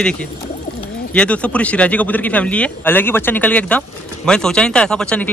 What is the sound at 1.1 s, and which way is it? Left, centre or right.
Speech, centre.